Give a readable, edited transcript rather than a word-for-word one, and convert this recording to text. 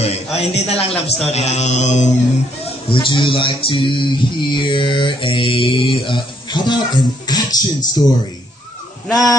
Ah, hindi na lang love story. Would you like to hear how about an action story? Na.